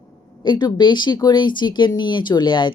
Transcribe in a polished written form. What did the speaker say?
একটু বেশি করেই চিকেন নিয়ে চলে আয়।